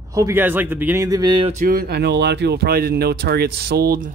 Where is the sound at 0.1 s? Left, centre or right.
Centre; by 4.1 s right.